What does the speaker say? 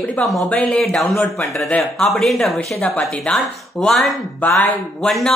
எப்படிப்பா மொபைலே டவுன்லோட் பண்றது அப்படின்ற விஷயத்தை பத்தி தான் ஒன் பை ஒன்னா.